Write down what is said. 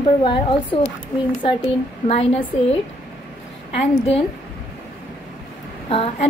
Wire also we insert in -8, and then.